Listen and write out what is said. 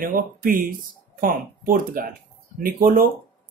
Of Peace from Portugal, Nicolau.